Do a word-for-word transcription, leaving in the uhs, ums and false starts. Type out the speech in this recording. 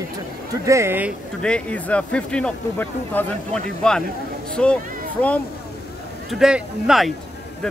Today, today is uh, fifteenth October two thousand twenty-one. So from today night, the